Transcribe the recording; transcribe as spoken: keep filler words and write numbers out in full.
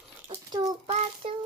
Two.